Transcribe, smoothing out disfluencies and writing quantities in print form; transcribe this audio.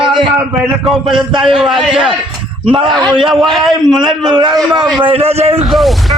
મારા ભાઈને કહું પછી તારી વાત છે. મારા ઓયા વાય મને બીવડાવી, મારા ભાઈને જઈને કહું.